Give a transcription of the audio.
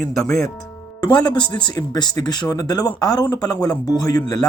Yung damit. Lumalabas din sa investigasyon na 2 araw na palang walang buhay yung lalaki.